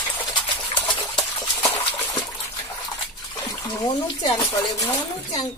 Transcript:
ಮೋನು ಚಾನ್ ಕೊಳೆ, ಮೋನು ಚಾನ್.